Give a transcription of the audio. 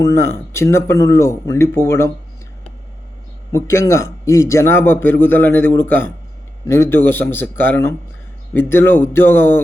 ఉన్న చిన్న పనుల్లో ఉండిపోవడం, ముఖ్యంగా ఈ జనాభా పెరుగుదల అనేది కూడా నిరుద్యోగ సమస్యకు కారణం. విద్యలో ఉద్యోగ.